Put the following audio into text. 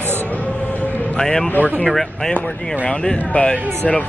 I am working around it, but instead of